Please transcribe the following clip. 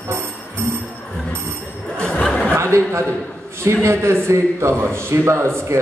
Tady, tady. Všimněte si toho šibalského.